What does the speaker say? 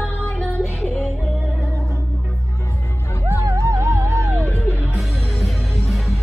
Meinem Herz.